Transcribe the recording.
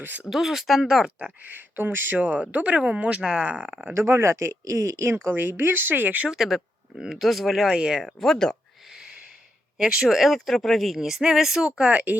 Дозу стандарта, тому що добриво можна додати і інколи і більше, якщо в тебе дозволяє вода. Якщо електропровідність невисока і